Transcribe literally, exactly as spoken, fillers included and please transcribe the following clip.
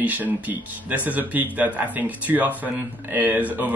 Peak. This is a peak that I think too often is over.